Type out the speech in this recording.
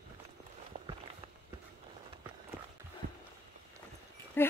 Det